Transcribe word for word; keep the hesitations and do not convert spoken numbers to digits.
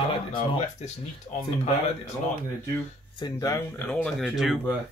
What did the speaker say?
Now I've left this neat on the palette. It's not I'm going to do thinned down, and all I'm going to do